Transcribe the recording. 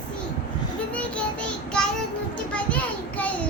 এখানে গায়ে উঠতে পারে।